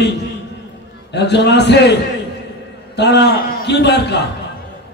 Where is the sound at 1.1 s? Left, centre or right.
Left.